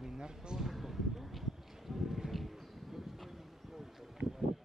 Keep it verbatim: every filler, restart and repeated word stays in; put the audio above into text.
Terminar todo el recorrido. Eh, yo estuve en México y sobre todo allá.